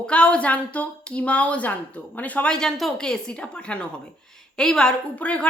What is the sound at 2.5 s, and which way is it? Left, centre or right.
A woman's voice, centre.